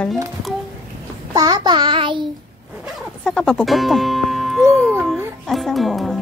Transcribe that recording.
Bye-bye. Saan ka pa pupunta? Asa mo?